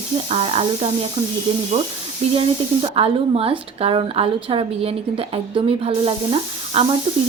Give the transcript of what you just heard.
আর আলুটা আমি এখন ভেজে নিব। বিরিয়ানিতে কিন্তু আলু মাস্ট, কারণ আলু ছাড়া বিরিয়ানি কিন্তু একদমই ভালো লাগে না। আমার তো।